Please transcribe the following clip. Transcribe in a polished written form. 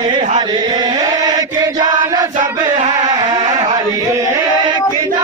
हर एक जान सब है, हर एक।